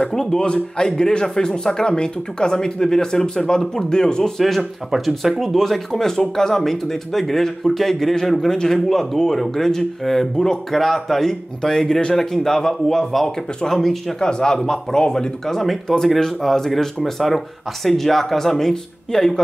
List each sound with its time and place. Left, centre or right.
0.0 s speech: centre
4.4 s speech: centre
14.2 s speech: centre